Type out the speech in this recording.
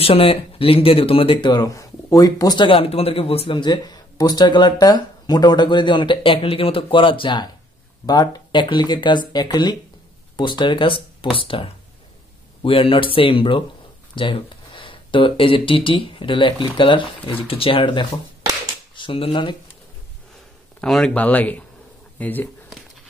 ডিসক্রিপশনে লিঙ্ক দিয়ে দেবো, তোমরা দেখতে পারো। ওই পোস্টার আমি তোমাদেরকে বলছিলাম যে পোস্টার কালারটা মোটা মোটা করে দিয়ে অনেকটা অ্যাক্রিলিকের মতো করা যায়, বাট অ্যাক্রিলিকের কাজ অ্যাক্রিলিক, পোস্টারের কাজ poster. We are not same bro. যাই হোক, তো এই যে টিটি, এটা হলো অ্যাক্রিলিক কালার। এই যে একটু চেহারাটা দেখো, সুন্দর না অনেক? আমার অনেক ভালো লাগে। এই যে।